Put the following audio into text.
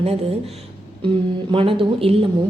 மனதும் இல்லமும்.